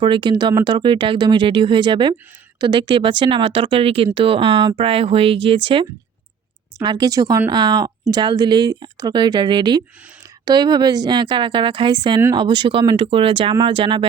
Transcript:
পরে কিন্তু আমার তরকারিটা একদমই রেডি হয়ে যাবে। তো দেখতেই পাচ্ছেন আমার তরকারি কিন্তু প্রায় হয়ে গিয়েছে। আর কিছুক্ষণ জাল দিলেই তরকারিটা রেডি। তো এইভাবে কারা কারা খাইছেন অবশ্যই কমেন্ট করে জানাবেন।